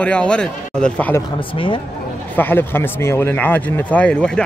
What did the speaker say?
يا ورد. هذا الفحل ب 500، الفحل ب 500، والانعاج النثاية الوحدة.